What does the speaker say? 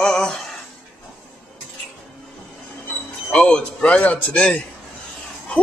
Oh, it's bright out today.